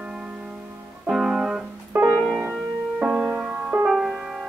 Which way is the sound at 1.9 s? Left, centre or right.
Right.